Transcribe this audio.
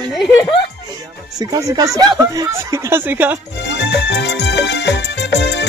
Sikha, sikha, sikha, sikha, sikha.